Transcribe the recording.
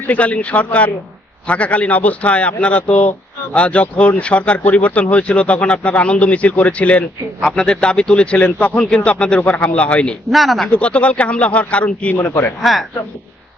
পরবর্তীকালীন সরকার থাকাকালীন অবস্থায় আপনারা তো যখন সরকার পরিবর্তন হয়েছিল তখন আপনারা আনন্দ মিছিল করেছিলেন, আপনাদের দাবি তুলেছিলেন, তখন কিন্তু আপনাদের উপর হামলা হয়নি। না না না। কিন্তু গতকালকে হামলা হওয়ার কারণ কি মনে করেন? হ্যাঁ।